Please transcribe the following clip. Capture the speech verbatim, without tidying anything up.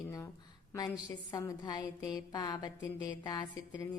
മനുഷ്യ സമുദായത്തെ പാപത്തിന്റെ ദാസ്യത്തിൽ.